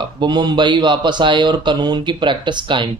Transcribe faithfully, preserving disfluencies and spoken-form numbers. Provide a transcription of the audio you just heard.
वो मुंबई वापस आए और कानून की प्रैक्टिस कायम।